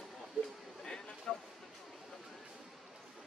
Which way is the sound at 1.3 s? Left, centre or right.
Left.